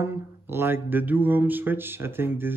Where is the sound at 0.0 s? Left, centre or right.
Centre.